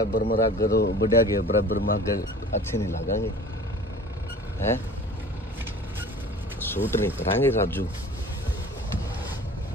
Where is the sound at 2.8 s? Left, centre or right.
Centre.